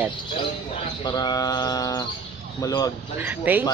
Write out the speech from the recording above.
Para maluwag. Thank